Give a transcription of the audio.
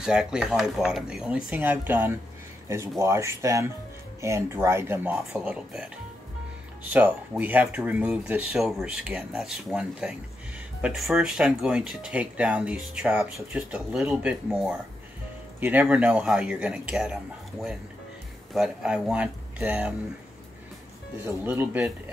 Exactly how I bought them. The only thing I've done is wash them and dried them off a little bit. So we have to remove the Silverskin. That's one thing. But first I'm going to take down these chops just a little bit more. You never know how you're going to get them when, but I want them, there's a little bit.